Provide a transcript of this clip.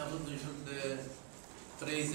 Avut în jur de 30.